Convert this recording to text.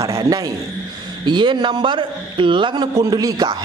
है, नहीं, ये नंबर लग्न कुंडली का है।